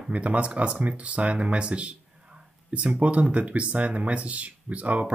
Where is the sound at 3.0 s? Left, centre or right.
Right.